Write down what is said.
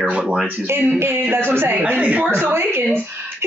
What lines he's In that's what I'm saying. In Force Awakens,